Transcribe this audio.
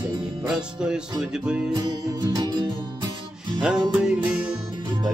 Непростой судьбы. А были и